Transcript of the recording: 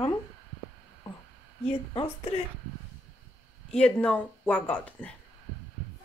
O, ostry, jedną łagodny.